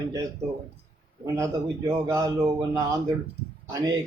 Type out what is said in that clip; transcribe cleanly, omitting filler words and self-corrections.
చేస్తూ ఉన్నత ఉద్యోగాల్లో ఉన్న ఆంధ్రులు అనేక.